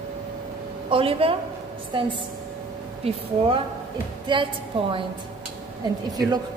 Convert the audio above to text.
Oliver stands before at that point, and if you look